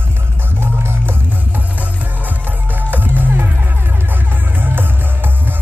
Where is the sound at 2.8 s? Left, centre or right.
Right.